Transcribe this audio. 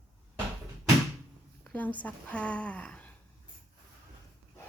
เครื่องซักผ้า